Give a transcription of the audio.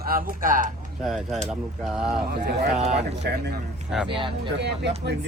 ลำลูกกา ใช่ใช่ลำลูกกาเป็นคนสร้าง แสนหนึ่ง ครับ แกเป็นคน